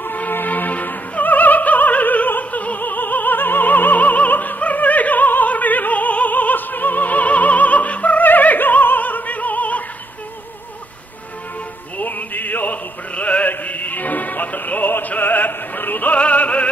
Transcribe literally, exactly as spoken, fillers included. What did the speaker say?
A tal lontano pregar mi lascia, pregar mi lascia. Un Dio tu preghi, atroce, crudele.